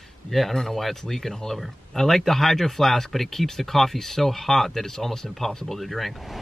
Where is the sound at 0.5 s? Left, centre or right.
Centre.